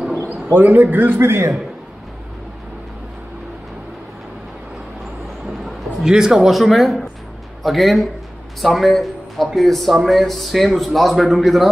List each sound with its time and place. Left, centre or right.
0.5 s a man's voice: right
6.0 s speech: centre